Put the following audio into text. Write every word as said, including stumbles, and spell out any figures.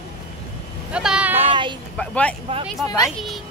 Bye-bye! Bye! Bye! Bye! Thanks for Bye! watching!